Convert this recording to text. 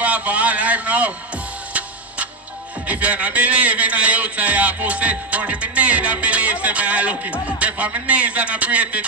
For our life now. If you not believe in a youth, say you pussy. Money me need and believe, say me I lucky. If I'm knees and I pray to.